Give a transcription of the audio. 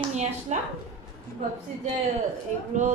নিয়ে আসলাম, ভাবছি যে এগুলো।